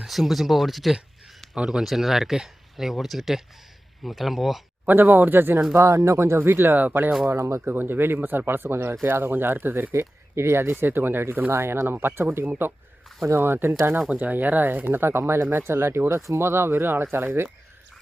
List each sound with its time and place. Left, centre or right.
0.0 s speech: centre
1.5 s speech: centre
4.9 s speech: right
5.7 s speech: right
6.5 s speech: right
6.7 s speech: right
7.3 s speech: right
7.6 s speech: right
9.9 s speech: right
11.5 s speech: right
14.2 s speech: right
16.5 s speech: right